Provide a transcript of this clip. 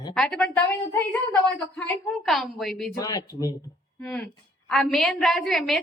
હા, તો પણ તમે તો થઈ જાવ ને, તમારે તો ખાઈ શું કામ હોય બીજું? 5 મિનિટ. આ મેન રાજવે મેં.